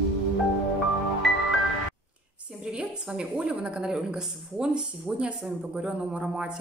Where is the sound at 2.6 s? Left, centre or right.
Right.